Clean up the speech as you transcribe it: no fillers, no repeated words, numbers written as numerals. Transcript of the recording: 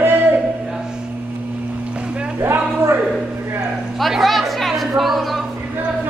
Yeah, 3. My cross straps are falling off.